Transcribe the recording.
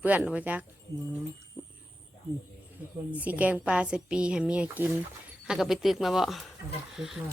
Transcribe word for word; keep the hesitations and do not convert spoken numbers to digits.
เปื้อนบ่จัก อืม อืม สีแกงปลาใส่ปีให้เมียกินหากก็ไปตึกมาบ่ เอาไปตึกมา.